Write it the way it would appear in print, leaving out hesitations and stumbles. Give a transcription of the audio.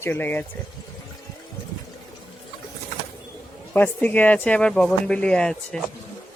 চলে গেছে। পাশ থেকে আছে, আবার বগনবিলিয়া আছে।